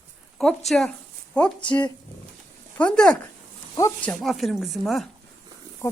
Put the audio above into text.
Kopça. Kopçi. Fındık. Kopça. Aferin kızıma.